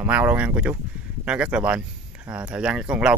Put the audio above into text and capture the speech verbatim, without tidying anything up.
Mau đâu nha cô chú, nó rất là bền, à, thời gian còn lâu.